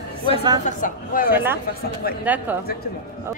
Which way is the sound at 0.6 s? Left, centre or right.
Left.